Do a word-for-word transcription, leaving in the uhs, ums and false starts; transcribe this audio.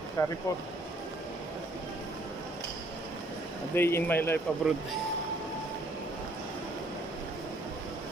Carrefour. A day in my life abroad.